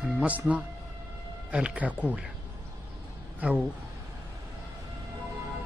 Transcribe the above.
من مصنع الكاكولا أو.